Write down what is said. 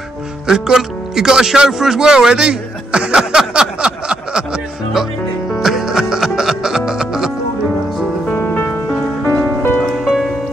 You got a chauffeur as well, Eddie?